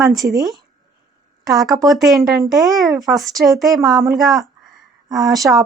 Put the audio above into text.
మంచిది. కాకపోతే ఏంటంటే ఫస్ట్ అయితే మామూలుగా షాప్.